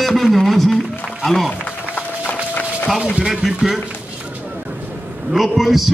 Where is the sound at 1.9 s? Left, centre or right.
Left.